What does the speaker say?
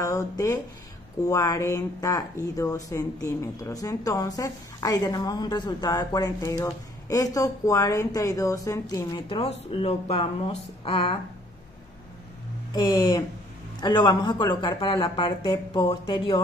De 42 centímetros. Entonces ahí tenemos un resultado de 42. Estos 42 centímetros los vamos a colocar para la parte posterior.